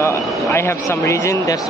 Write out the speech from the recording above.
I have some reason, that's